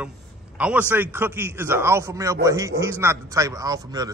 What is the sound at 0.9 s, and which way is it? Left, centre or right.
A man's voice, centre.